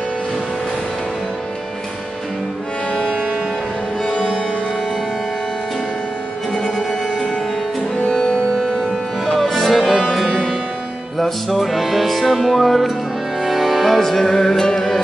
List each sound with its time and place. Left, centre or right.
2.9 s music: left
6.9 s music: centre
9.2 s music: centre